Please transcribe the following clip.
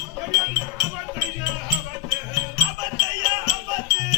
ஆபத்தையா ஆபத்து. ஆபத்தையா ஆபத்து.